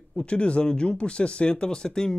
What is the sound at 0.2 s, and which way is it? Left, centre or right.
Speech, left.